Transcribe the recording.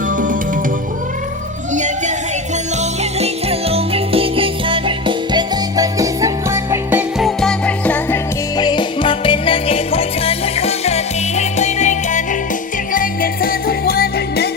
อยากจะให้เธอหลงให้เธอหลงที่ที่ฉันจะได้ปฏิสัมพันธ์เป็นคู่กันสักทีมาเป็นนางเอกของฉันข้ามราตรีไปด้วยกันจะใกล้กับเธอทุกวันนะ